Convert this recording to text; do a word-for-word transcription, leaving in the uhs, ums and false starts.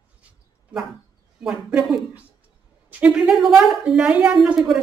Vale. Bueno, prejuicios. En primer lugar, la I A no se corresponde.